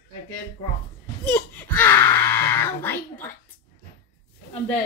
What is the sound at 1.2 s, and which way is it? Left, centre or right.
Speech, centre.